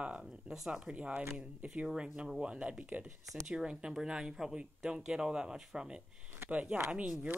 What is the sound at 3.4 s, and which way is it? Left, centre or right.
Speech, centre.